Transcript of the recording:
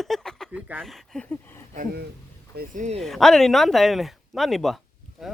คือกัน อันไปซื้อ อ้าวเดี๋ยวนี้นอนไสนี่นอนนี่บ่